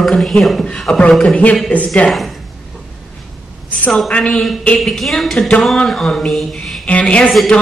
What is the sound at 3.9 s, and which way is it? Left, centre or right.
Speech, centre.